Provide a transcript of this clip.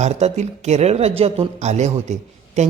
भारतातील केरळ राज्यातून आले होते.